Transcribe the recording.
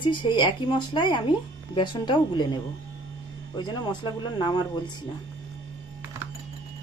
সেই একই মশলায় আমি বেসনটাও গুলে নেব, ওই জন্য মশলাগুলোর নাম আর বলছি না।